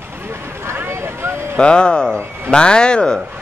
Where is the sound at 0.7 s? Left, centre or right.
Right.